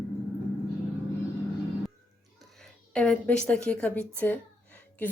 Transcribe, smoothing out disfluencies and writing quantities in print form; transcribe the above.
Evet, 5 dakika bitti.